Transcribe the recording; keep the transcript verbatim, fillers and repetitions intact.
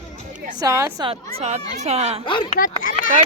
सहा सात, सात सहा.